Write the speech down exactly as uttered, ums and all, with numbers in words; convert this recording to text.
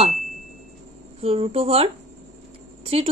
So root over three.